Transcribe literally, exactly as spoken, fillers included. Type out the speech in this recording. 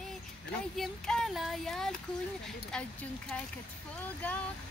ጠይም ቀላ ያልኩኝ ጠጁን ከክትፎ ጋር።